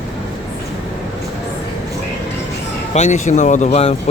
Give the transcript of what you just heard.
Fajnie się naładowałem w